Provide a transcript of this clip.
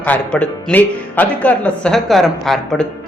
ఏర్పడుతుంది. అధికారుల సహకారం ఏర్పడుతుంది.